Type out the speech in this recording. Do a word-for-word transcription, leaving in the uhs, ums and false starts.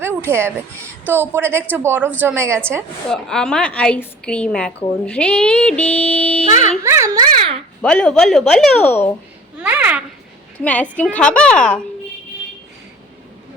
উঠে যাবে। তো উপরে দেখছো বরফ জমে গেছে। তো আমার আইসক্রিম এখন রেডি। মা মা। বলো বলো বলো। মা। তুমি আইসক্রিম খাবা?